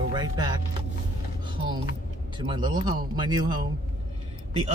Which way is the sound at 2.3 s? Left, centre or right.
Centre.